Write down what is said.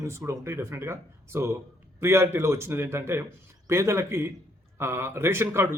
News కూడా ఉంటాయి డెఫినెట్గా. సో ప్రియారిటీలో వచ్చినది ఏంటంటే పేదలకి రేషన్ కార్డు.